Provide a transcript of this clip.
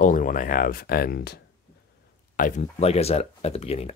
Only one I have, and like I said at the beginning,